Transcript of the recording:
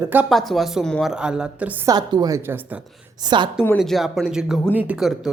का पाचवा सोमवार आला तर सातू व्हायचे असतात. सातू म्हणजे आपण जे गहू नीट करतो.